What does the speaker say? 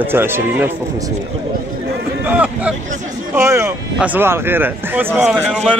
23500. ايوا. صباح الخير. صباح الخير. والله.